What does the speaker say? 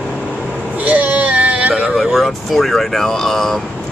Yeah. No, not really. We're on 40 right now.